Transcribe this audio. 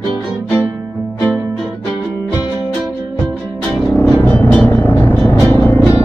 (no speech)